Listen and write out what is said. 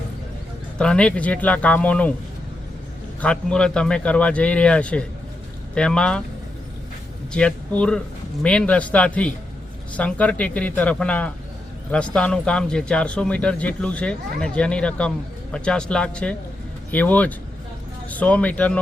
ત્રણેક જેટલા કામોનું ખાતમુહૂર્ત અમે કરવા જઈ રહ્યા છે. તેમાં જેતપુર મેઇન રસ્તાથી શંકર ટેકરી તરફના રસ્તાનું કામ જે 400 મીટર જેટલું છે અને જેની રકમ 50 લાખ છે, એવો જ 100 મીટરનો.